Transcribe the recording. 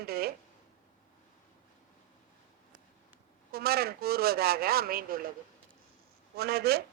என்று குமரன் கூறுவதாக அமைந்துள்ளது. உனது.